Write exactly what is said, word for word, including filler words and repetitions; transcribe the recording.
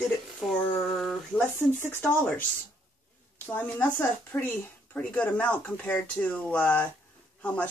Did it for less than six dollars. So, I mean, that's a pretty, pretty good amount compared to uh, how much.